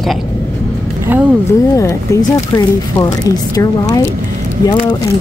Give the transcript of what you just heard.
Okay. Oh, look. These are pretty for Easter, right? Yellow and